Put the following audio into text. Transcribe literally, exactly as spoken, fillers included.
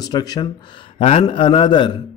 Construction and another.